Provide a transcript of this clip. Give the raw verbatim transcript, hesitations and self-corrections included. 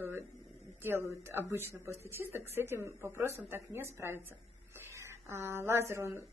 Делают обычно после чисток, с этим вопросом так не справиться. А, лазер, он